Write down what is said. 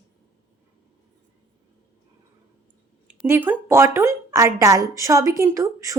দেখুন, পটল আর ডাল সবই কিন্তু।